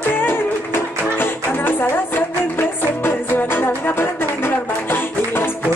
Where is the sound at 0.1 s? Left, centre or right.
Left.